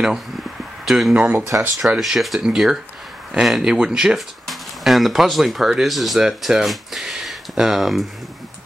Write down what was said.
Doing normal tests, try to shift it in gear, and it wouldn't shift. And the puzzling part is that